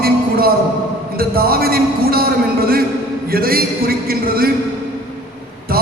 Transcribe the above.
கூடாரம். இந்த தாவீதின் கூடாரம் என்பது எதை குறிக்கின்றது?